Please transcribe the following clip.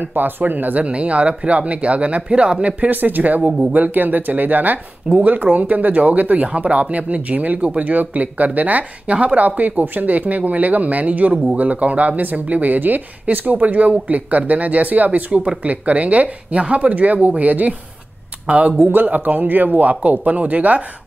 Password नज़र नहीं आ रहा, फिर आपने क्या करना है, फिर आपने फिर से जो है वो गूगल के अंदर चले जाना है। गूगल क्रोम के अंदर जाओगे तो यहाँ पर आपने अपने जीमेल के ऊपर जो है क्लिक कर देना है। यहाँ पर आपको एक ऑप्शन देखने को मिलेगा manage your Google account. आपने सिंपली भैया जी इसके ऊपर जो है वो क्लिक कर देना है। जैसे ही आप इसके ऊपर क्लिक करेंगे यहाँ पर जो है वो भैया जी गूगल अकाउंट जो है वो आपका ओपन हो जाएगा।